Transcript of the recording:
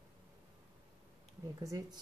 Because it's